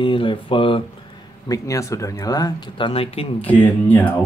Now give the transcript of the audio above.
Level mic-nya sudah nyala, kita naikin gainnya.